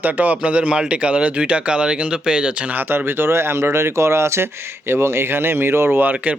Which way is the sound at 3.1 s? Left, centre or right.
Right.